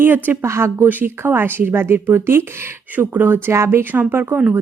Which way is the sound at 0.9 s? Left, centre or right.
Right.